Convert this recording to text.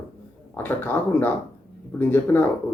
అట్లా కాకుండా ఇప్పుడు నేను చెప్పిన.